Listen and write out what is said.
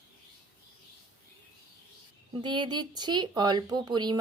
দিয়ে দিচ্ছি অল্প পরিমাণ।